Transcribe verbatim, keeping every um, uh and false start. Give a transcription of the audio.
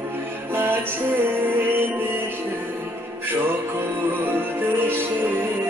আছে দেশে সকল দেশে।